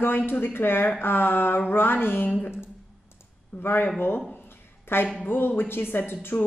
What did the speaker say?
Going to declare a running variable type bool, which is set to true.